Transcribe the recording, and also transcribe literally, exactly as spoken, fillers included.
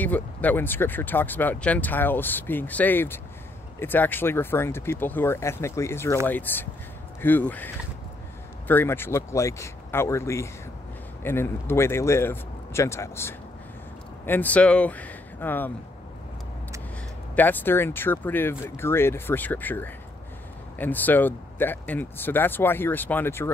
That when Scripture talks about Gentiles being saved, it's actually referring to people who are ethnically Israelites who very much look like outwardly and in the way they live, Gentiles. And so um, that's their interpretive grid for Scripture. And so that, and so that's why he responded to